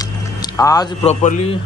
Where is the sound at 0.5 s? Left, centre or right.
Centre.